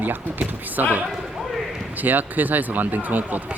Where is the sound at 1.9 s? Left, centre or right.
Right.